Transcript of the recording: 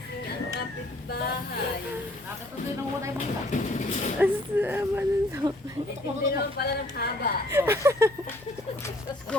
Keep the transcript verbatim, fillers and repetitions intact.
Ang kapitbahay. Nakakatuloy ng wala yung mga. Asama na sa Hindi naman pala ng haba.